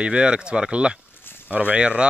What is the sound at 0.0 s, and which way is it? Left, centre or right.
Speech, centre.